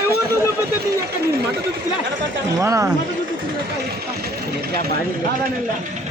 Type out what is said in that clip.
మన.